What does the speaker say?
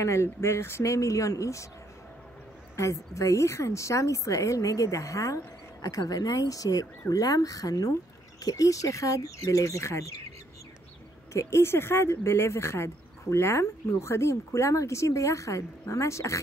על בערך 2 מיליון איש. אז וייחן שם ישראל נגד ההר, הכוונה היא שכולם חנו כאיש אחד בלב אחד. כאיש אחד בלב אחד. כולם מאוחדים, כולם מרגישים ביחד, ממש אחים.